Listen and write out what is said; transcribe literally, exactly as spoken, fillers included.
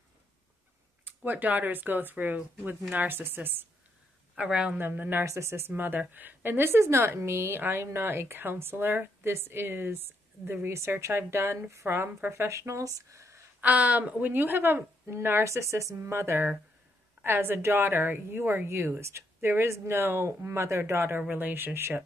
What daughters go through with narcissists around them, the narcissist mother. And this is not me. I am not a counselor. This is the research I've done from professionals. Um, when you have a narcissist mother as a daughter, you are used. There is no mother-daughter relationship.